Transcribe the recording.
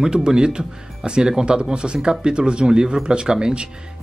Muito bonito, assim, ele é contado como se fossem capítulos de um livro praticamente.